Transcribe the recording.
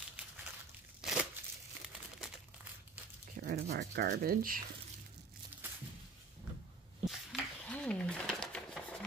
Get rid of our garbage. Okay.